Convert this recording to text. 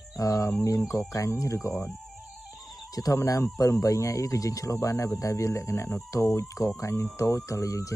មានកកាញ់ឬក៏អត់។ ជាធម្មតា7 8ថ្ងៃអីក៏យើងឆ្លុះបានដែរ ប៉ុន្តែវាលក្ខណៈនៅតូច កកាញ់នឹងតូច តើយើងចេះ។